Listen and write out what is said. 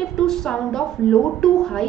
To sound of low to high.